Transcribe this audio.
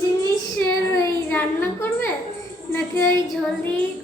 জিনিসের ওই রান্না করবে নাকি ওই ঝোল দিয়ে?